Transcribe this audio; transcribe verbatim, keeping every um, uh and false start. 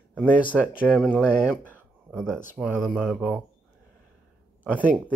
And there's that German lamp. Oh, that's my other mobile. I think